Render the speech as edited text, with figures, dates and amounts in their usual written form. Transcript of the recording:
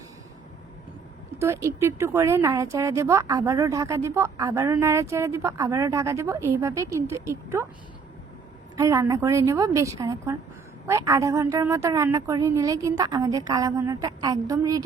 তো একটু একটু করে নাড়াচাড়া দেবো, আবারও ঢাকা দেবো, আবারও নাড়াচাড়া দেবো, আবারও ঢাকা দেবো। এইভাবে কিন্তু একটু রান্না করে নেব বেশ খানিকক্ষণ, ওই আধা ঘন্টার মতো রান্না করে নিলে কিন্তু আমাদের কালাভুনাটা একদম রেডি।